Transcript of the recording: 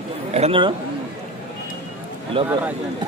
ఎడన్నాడు లోపల.